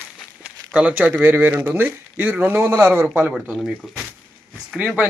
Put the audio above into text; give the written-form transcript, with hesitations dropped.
Colour chart వేరు వేరు ఉంటుంది. ఇది 260 రూపాయలు పడుతుంది మీకు. స్క్రీన్ పైన.